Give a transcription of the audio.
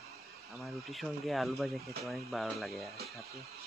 আমার রুটির সঙ্গে আলু ভাজা খেতে অনেক ভালো লাগে, আর সাথে।